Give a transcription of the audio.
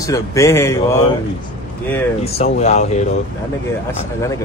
Should have been here, you are. Yeah. He's somewhere out here though. That nigga.